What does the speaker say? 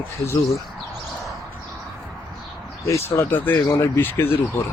খেজুর এই ছড়াটাতে মানে 20 কেজির উপর।